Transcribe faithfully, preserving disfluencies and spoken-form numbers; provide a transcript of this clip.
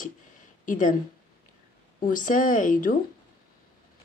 إذا أساعد.